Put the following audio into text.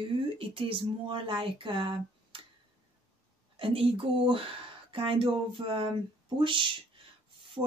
It is more like an ego kind of push.